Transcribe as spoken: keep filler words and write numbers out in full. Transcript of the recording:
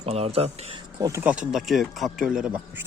Çalışmalarda koltuk altındaki kaptörlere bakmıştık.